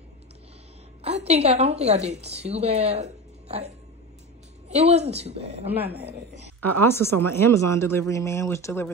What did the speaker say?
I don't think I did too bad. It wasn't too bad. I'm not mad at it. I also saw my Amazon delivery man, which delivered.